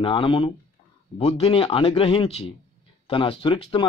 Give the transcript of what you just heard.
జ్ఞానమును, బుద్ధిని అనుగ్రహించి తన సురక్షిత.